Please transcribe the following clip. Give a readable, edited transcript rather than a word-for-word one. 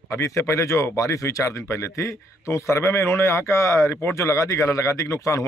अभी इससे पहले जो बारिश हुई 4 दिन पहले थी, तो उस सर्वे में इन्होंने यहाँ का रिपोर्ट जो लगा दी, गलत लगा दी कि नुकसान हुआ।